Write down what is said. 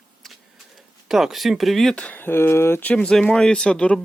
Так, всім привіт. Чим займаюся?